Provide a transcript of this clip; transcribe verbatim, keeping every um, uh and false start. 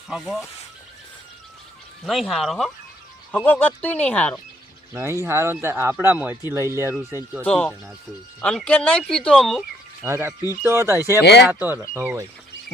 હગો નહીં હારો હો, હગો ગતું નહીં હારો. નહીં હારો ને તો આપણા મોંથી લઈ લેરું છે ને ચોથી તો. જણાતું છે. અનકે નહીં પીતો અમુક. હા, તા પીતો તો હશે પણ આ તો હોય.